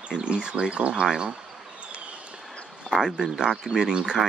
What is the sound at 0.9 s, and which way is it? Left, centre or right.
Speech, right.